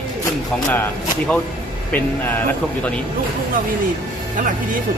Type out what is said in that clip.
รุ่นของที่เขาเป็นนักชกอยู่ตอนนี้ ลูกนาวีนี่น้ำหนักที่ดีที่สุด